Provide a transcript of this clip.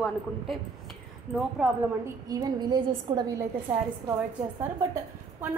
అనుకుంటే no problem అండి. Even villages కూడా వీళ్ళైతే శారీస్ ప్రొవైడ్ చేస్తారు. బట్ 1.